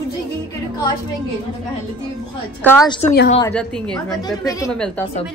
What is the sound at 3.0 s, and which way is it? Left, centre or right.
Speech, left.